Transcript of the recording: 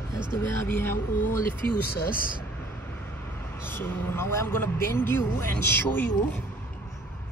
That's the way we have all the fuses. So now I'm gonna bend you and show you.